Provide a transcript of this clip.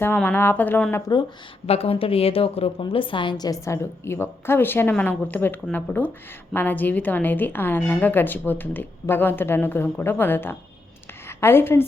మనం ఆపదలో ఉన్నప్పుడు భగవంతుడు ఏదో ఒక రూపంలో సాయం చేస్తాడు. ఈ ఒక్క విషయాన్ని మనం గుర్తుపెట్టుకున్నప్పుడు మన జీవితం అనేది ఆనందంగా గడిచిపోతుంది. భగవంతుడి అనుగ్రహం కూడా పొందుతాం. అదే ఫ్రెండ్స్.